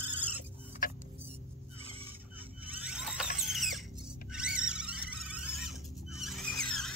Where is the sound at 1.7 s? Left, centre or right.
Centre.